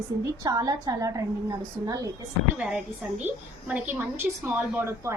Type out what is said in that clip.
చాలా చాలా ట్రెండింగ్ నడుస్తున్న లేటెస్ట్ వెరైటీస్ అండి. మనకి మంచి స్మాల్ బార్డర్ తో.